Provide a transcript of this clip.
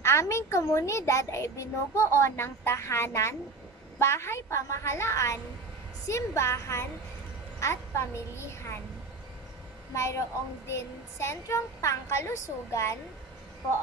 Aming komunidad ay binubuo ng tahanan, bahay pamahalaan, simbahan, at pamilihan. Mayroong din sentrong pangkalusugan,